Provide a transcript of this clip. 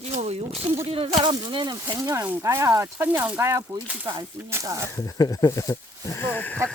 욕심 부리는 사람 눈에는 100년 가야 1000년 가야 보이지도 않습니다. 뭐.